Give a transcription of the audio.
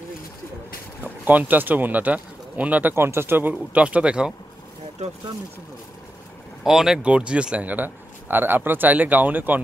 Contrast হবে ওড়নাটা, ওড়নাটা কন্ট্রাস্ট হবে। টসটা দেখাও, অনেক গর্জিয়াস লেহেঙ্গাটা। আর আপনারা চাইলে গাউনে।